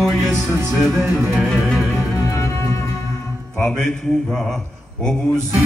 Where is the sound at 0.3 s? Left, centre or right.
Right.